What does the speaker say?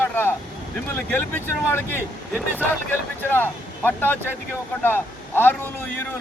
మిమ్మల్ని గెలిపించిన వాళ్ళకి ఎన్నిసార్లు గెలిపించినా పట్టా చేతికి ఇవ్వకుండా ఆ రూలు ఈ రూలు.